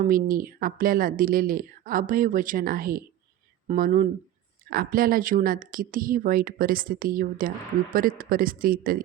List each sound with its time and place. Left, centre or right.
0.0 s speech: right